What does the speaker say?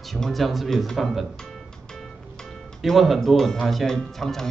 请问这样是不是也是范本？因为很多人他现在常常。